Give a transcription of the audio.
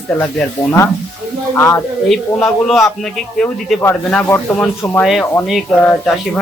তেলাপিয়ার পোনা। আর এই পোনাগুলো আপনাকে কেউ দিতে পারবে না। বর্তমান সময়ে অনেক চাষি।